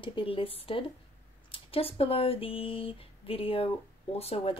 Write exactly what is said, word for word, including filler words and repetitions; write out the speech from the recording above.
To be listed just below the video, also where